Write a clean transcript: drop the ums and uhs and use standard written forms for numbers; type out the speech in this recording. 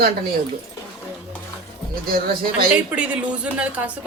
అంటనీయొద్దు. జర్రసేపు. అంటే ఇప్పుడు ఇది లూజ్ ఉన్నది కాస్త.